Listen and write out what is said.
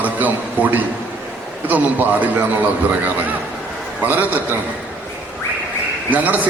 വർഗം, കൊടി ഇതൊന്നും പാടില്ല എന്നുള്ള അഭിപ്രായക്കാരനാണ് ഞാൻ. വളരെ തെറ്റാണ്. ഞങ്ങളുടെ.